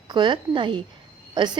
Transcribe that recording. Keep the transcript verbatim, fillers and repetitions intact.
कळत नाही असे.